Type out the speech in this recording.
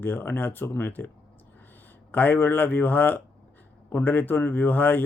आणि अचूक मिळते. काही वेळेला विवाह कुंडलीतून विवाह.